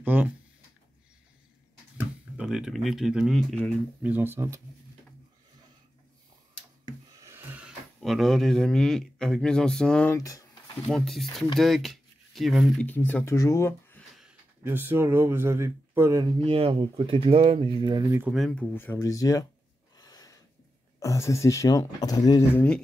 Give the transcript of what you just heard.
Pas. Attendez 2 minutes les amis, j'allume mes enceintes. Voilà les amis, avec mes enceintes, mon petit Stream Deck qui me sert toujours. Bien sûr, là vous avez pas la lumière au côté de là, mais je vais l'allumer quand même pour vous faire plaisir. Ah, ça c'est chiant. Attendez les amis.